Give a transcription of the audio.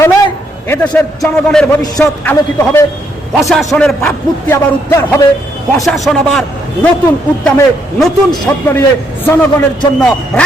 হলে এদেশের জনগণের ভবিষ্যৎ আলোকিত হবে, প্রশাসনের ভাবমূর্তি আবার উদ্ধার হবে, প্রশাসন আবার নতুন উদ্যমে নতুন স্বপ্ন নিয়ে জনগণের জন্য।